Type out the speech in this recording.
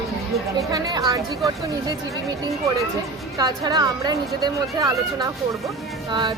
এখানে আরজিকর তো নিজে জিবি মিটিং করেছে, তাছাড়া আমরা নিজেদের মধ্যে আলোচনা করব।